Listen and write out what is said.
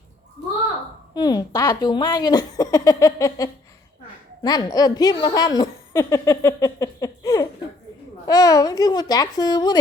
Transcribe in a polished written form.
บ่ ตาจูงมาอยู่นะ นั่นเอิ้นพิมพ์มาท่าน เออ มันคือหูจักซื้อผู้นี่